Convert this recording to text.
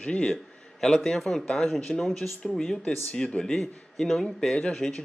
Ela tem a vantagem de não destruir o tecido ali e não impede a gente.